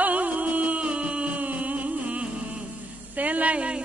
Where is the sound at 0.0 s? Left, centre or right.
Right.